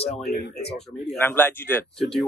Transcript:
Selling and social media. And I'm glad you did. To do.